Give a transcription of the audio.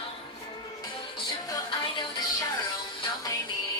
Super Idol 的笑容都没你。